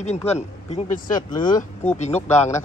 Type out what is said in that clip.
บินเพื่อน Pink Princess หรือภูปีกนกด่างนะ